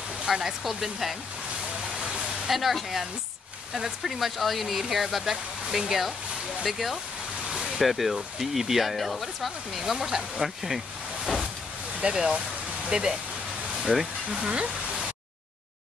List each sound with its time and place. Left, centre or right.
0.3 s speech: centre
2.0 s a sound: centre
4.0 s speech: centre
12.0 s speech: centre